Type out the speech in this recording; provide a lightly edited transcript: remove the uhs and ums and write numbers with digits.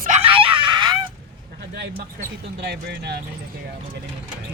Naka-drive max kasi itong driver namin eh, kaya magaling mag-drive.